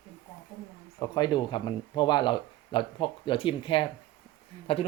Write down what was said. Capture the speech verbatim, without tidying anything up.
เป็นกาต้มน้ำ ก็ค่อยดูครับมันเพราะว่าเราเราพวกเราที่มันแคบ ถ้าที่